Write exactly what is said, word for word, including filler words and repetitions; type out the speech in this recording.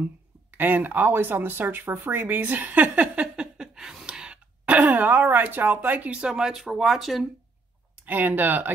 And always on the search for freebies. All right, y'all. Thank you so much for watching. And, uh,